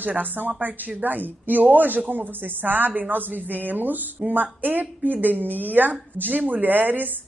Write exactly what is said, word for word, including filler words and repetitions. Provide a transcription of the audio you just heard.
Geração a partir daí. E hoje, como vocês sabem, nós vivemos uma epidemia de mulheres.